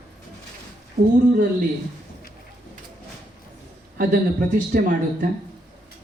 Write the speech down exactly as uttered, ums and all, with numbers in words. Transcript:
ಊರೂರಲ್ಲಿ ಅದನ್ನು ಪ್ರತಿಷ್ಠೆ ಮಾಡುತ್ತಾ.